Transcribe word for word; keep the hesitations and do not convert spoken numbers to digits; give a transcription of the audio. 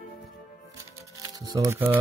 Silica.